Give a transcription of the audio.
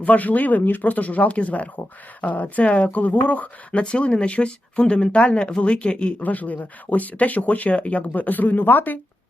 Важливим, ніж просто жужжалки зверху. Це коли ворог націлений на щось фундаментальне, велике і важливе. Ось те, що хоче якби зруйнувати.